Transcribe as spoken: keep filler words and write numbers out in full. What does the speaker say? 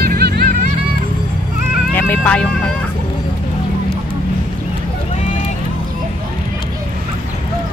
Kaya may payong-payong si Uno.